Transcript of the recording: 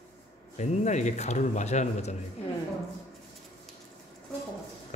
맨날 이게 가루를 마셔야 하는 거잖아요. 이게. 응. 그럴 것 같아.